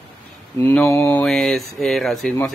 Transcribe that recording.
No es racismo.